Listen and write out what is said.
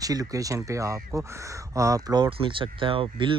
अच्छी लोकेशन पे आपको प्लॉट मिल सकता है और।